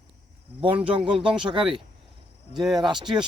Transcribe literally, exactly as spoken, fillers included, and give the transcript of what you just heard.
বন জঙ্গল ধ্বংসকারী যে রাষ্ট্রীয়।